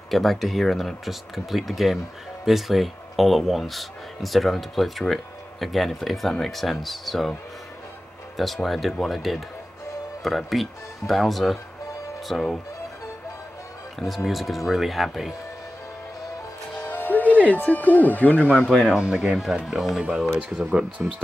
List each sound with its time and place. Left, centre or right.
0.1 s speech: centre
8.4 s speech: centre
13.9 s speech: centre
16.8 s speech: left
18.7 s speech: centre